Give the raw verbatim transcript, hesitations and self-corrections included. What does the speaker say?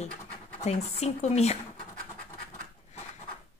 Tem cinco mil.